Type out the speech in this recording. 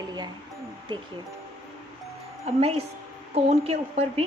लिया है। देखिए, अब मैं इस कोन के ऊपर भी।